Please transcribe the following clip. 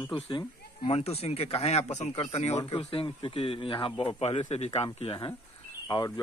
मंटू सिंह। मंटू सिंह के काहे आप पसंद करतनी? और मंटू सिंह चूंकि यहाँ पहले से भी काम किए हैं और जो।